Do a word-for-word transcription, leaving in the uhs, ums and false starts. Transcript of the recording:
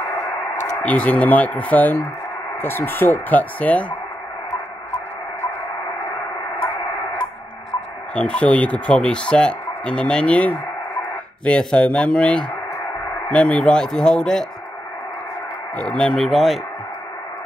Using the microphone. Got some shortcuts here. So I'm sure you could probably set in the menu. V F O memory, memory write if you hold it, it will memory write.